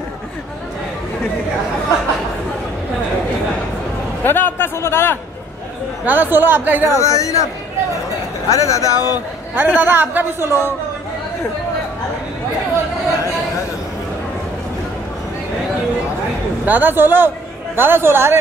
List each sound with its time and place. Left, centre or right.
4.2 s a sound: left
6.0 s a man's voice: right
6.9 s speech: left
8.5 s speech: left
9.6 s a man's voice: right
16.6 s a man's voice: right